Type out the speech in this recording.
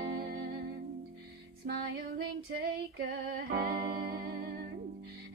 Smiling, take a hand.